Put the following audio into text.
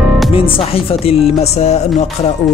من صحيفة المساء نقرأ.